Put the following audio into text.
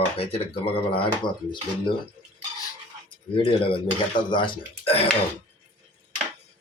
నాకైతే గమగమలు ఆడిపోతుంది స్మెల్. వీడియోలో కాదు, మీకు ఎట్లా దాసిన.